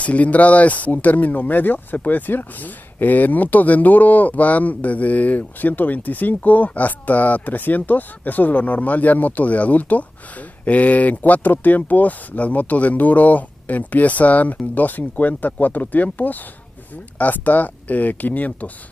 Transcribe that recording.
Cilindrada es un término medio, se puede decir. En motos de enduro van desde 125 hasta 300, eso es lo normal ya en motos de adulto. En cuatro tiempos, las motos de enduro empiezan 250 cuatro tiempos hasta 500.